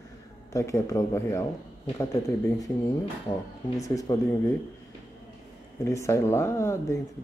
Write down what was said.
Tá aqui a prova real, um catéter bem fininho, ó, como vocês podem ver, ele sai lá dentro.